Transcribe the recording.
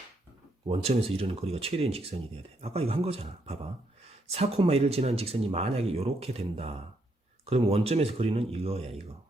원점에서 이르는 거리가 최대인 직선이 돼야 돼. 아까 이거 한 거잖아. 봐봐. 4,1을 지난 직선이 만약에 이렇게 된다. 그럼 원점에서 거리는 이거야, 이거.